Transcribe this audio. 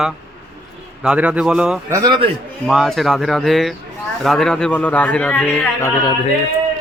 রাধে রাধে বলো। রাধে রাধে। মা আছে, রাধে রাধে, রাধে রাধে বলো, রাধে রাধে, রাধে রাধে।